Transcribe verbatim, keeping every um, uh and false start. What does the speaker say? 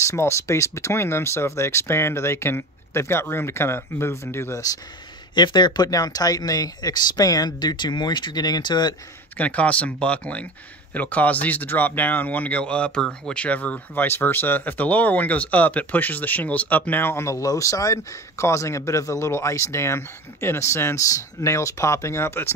Small space between them, so if they expand, they can, they've got room to kind of move and do this. If they're put down tight and they expand due to moisture getting into it, it's gonna cause some buckling. It'll cause these to drop down, one to go up, or whichever, vice versa. If the lower one goes up, it pushes the shingles up now on the low side, causing a bit of a little ice dam in a sense, nails popping up. It's